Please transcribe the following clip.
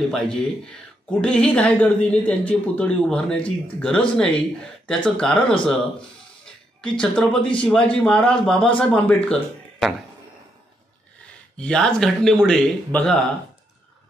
पाहिजे. कुठेही घाईगर्दीने त्यांचे पुतळे उभारण्याची गरज नाही. त्याचं कारण असं की छत्रपती शिवाजी महाराज, बाबासाहेब आंबेडकर याच घटनेमुळे बघा.